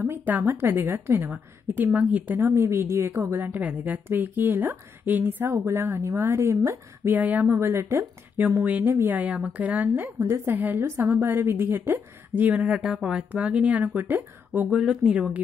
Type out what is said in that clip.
ඉතාමත් වැදගත් වෙනවා. ඉතින් මං හිතනවා මේ වීඩියෝ එක ඔයගලන්ට වැදගත් වෙයි කියලා. ඒ නිසා ඔයගලන් අනිවාර්යයෙන්ම ව්‍යායාම වලට යොමු වෙන්න, ව්‍යායාම කරන්න, හොඳ සැහැල්ලු සමබර විදිහට ජීවන රටාව පවත්වාගෙන යනකොට ඔයගොල්ලොත් නිරෝගී.